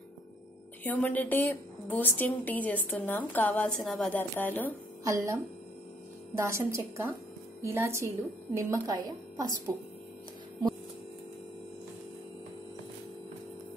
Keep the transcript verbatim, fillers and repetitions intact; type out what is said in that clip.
Humidity boosting tea చేస్తున్నాం. కావాల్సిన పదార్థాలు: అల్లం, దాల్చిన చెక్క, ఇలాచీలు, నిమ్మకాయ, పసుపు.